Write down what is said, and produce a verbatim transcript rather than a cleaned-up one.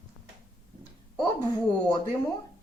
Обводимо.